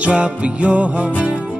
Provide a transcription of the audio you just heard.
Drop of your heart.